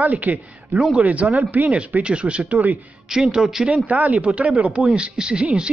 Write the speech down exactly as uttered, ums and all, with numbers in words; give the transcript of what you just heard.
Che lungo le zone alpine, specie sui settori centro-occidentali, potrebbero poi insistere.